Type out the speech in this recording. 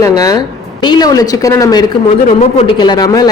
இல்லைங்க. அடியில் உள்ள சிக்கனை நம்ம எடுக்கும்போது ரொம்ப போட்டு கிளறாம.